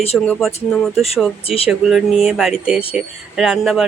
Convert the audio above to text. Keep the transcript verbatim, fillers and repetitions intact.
সঙ্গে পছন্দ মতো সবজি সেগুলো নিয়ে বাড়িতে এসে রান্না।